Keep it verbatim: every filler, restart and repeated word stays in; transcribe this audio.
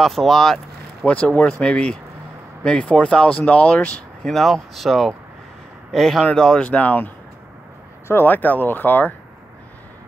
Off the lot. What's it worth? Maybe, maybe four thousand dollars, you know? So eight hundred dollars down. Sort of like that little car.